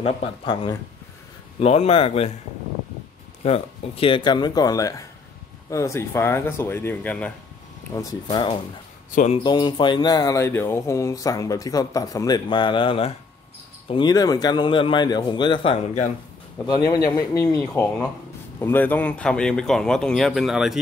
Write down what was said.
หน้าปัดพังเลย ร้อนมากเลย ก็โอเคกันไว้ก่อนแหละ เออสีฟ้าก็สวยดีเหมือนกันนะ อ่อนสีฟ้าอ่อน ส่วนตรงไฟหน้าอะไรเดี๋ยวคงสั่งแบบที่เขาตัดสำเร็จมาแล้วนะ ตรงนี้ด้วยเหมือนกันตรงเรือนไม้เดี๋ยวผมก็จะสั่งเหมือนกัน แต่ตอนนี้มันยังไม่มีของเนาะ ผมเลยต้องทำเองไปก่อนว่าตรงนี้เป็นอะไรที่